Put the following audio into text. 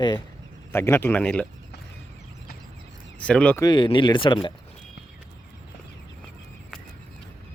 తగ్గినట్లున్నా నీళ్ళు, చెరువులోకి నీళ్ళు ఇడచడంలే.